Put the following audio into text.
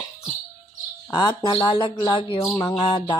At nalalaglag yung mga